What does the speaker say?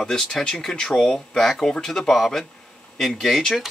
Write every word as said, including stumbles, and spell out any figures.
This tension control back over to the bobbin, engage it.